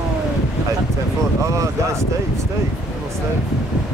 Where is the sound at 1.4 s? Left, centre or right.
Right.